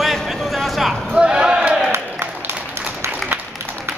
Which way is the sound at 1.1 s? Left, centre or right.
Centre.